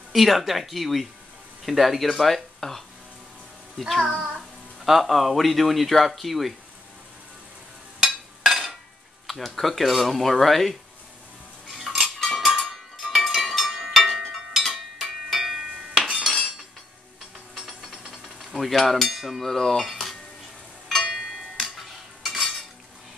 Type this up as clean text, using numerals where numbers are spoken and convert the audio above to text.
Eat up that kiwi. Can Daddy get a bite? Oh. Uh-oh. What do you do when you drop kiwi? You got to cook it a little more, right? We got him some little